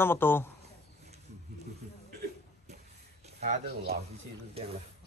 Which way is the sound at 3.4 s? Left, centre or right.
Right.